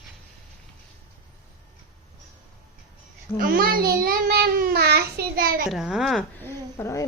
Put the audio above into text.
ಅಮ್ಮ, ಲೀಲಾ ಮ್ಯಾಮ್ ಮಾಡಿಸಿದಾಳೆ. ಪರವಾಗಿಲ್ಲ.